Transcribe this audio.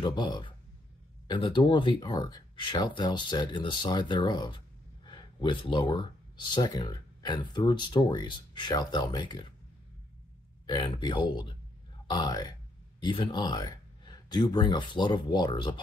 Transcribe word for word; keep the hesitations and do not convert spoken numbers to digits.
Above. And the door of the ark shalt thou set in the side thereof. With lower, second, and third stories shalt thou make it. And behold, I, even I, do bring a flood of waters upon